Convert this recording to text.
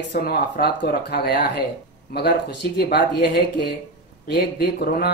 109 अफराद को रखा गया है। मगर खुशी की बात यह है कि एक भी कोरोना।